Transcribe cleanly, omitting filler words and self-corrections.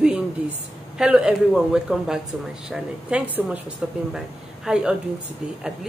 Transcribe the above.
Doing this. Hello everyone, welcome back to my channel. Thanks so much for stopping by. How you all doing today? I believe.